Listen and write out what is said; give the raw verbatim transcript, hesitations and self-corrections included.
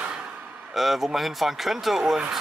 äh, wo man hinfahren könnte und